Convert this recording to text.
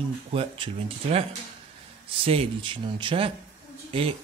5 c'è il 23, 16 non c'è e